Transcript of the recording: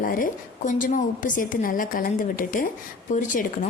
கொஞ்சமாக உப்பு சேர்த்து நல்லா கலந்து விட்டுட்டு பொரிச்சு எடுக்கணும்.